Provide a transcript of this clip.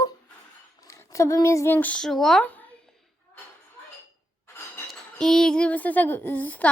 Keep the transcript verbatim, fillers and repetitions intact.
Co by mnie zwiększyło. I gdyby to tak zostało.